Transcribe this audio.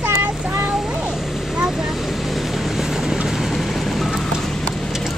Far away.